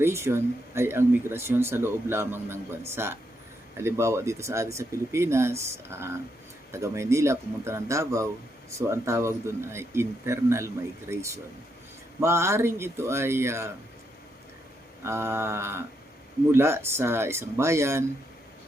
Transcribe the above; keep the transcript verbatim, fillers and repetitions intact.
Migration ay ang migrasyon sa loob lamang ng bansa. Halimbawa dito sa atin sa Pilipinas, uh, taga Maynila pumunta ng Davao, so ang tawag doon ay internal migration. Maaaring ito ay uh, uh, mula sa isang bayan.